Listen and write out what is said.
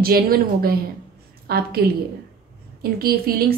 Genuine हो गए हैं आपके लिए। इनकी फीलिंग्स।